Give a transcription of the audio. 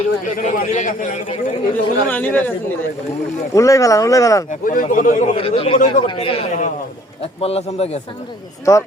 উল্লাই ফেলান, উল্লাই ফেলান। এক পাল্লা চান্দা গেছে। তোর।